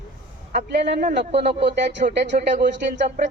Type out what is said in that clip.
आपल्याला ना नको नको त्या छोट्या छोट्या गोष्टींचा.